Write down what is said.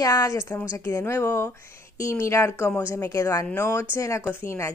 Ya estamos aquí de nuevo y mirar cómo se me quedó anoche la cocina.